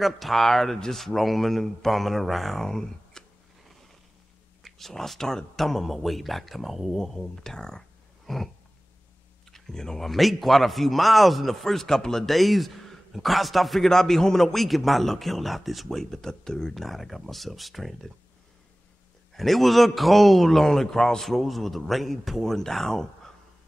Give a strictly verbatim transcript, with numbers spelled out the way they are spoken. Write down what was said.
Got tired of just roaming and bumming around. So I started thumbing my way back to my old hometown. You know, I made quite a few miles in the first couple of days, and Christ, I figured I'd be home in a week if my luck held out this way. But the third night I got myself stranded. And it was a cold, lonely crossroads with the rain pouring down.